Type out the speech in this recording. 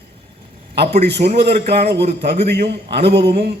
அப்படி சொல்வதற்கான ஒரு தகுதியும் அனுபவமும்.